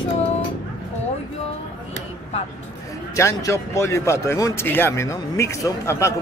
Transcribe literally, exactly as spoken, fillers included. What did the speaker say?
Pollo y pato. Chancho, pollo y pato. En un chillame, ¿no? Mixto, apaco.